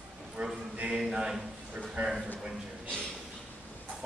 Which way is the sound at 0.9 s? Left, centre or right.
Centre.